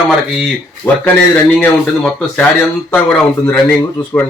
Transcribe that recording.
మనకి ఈ వర్క్ అనేది రన్నింగ్ ఉంటుంది. మొత్తం శారీ అంతా కూడా ఉంటుంది రన్నింగ్, చూసుకోండి.